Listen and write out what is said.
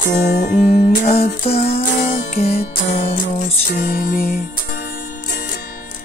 今夜だけ楽しみ。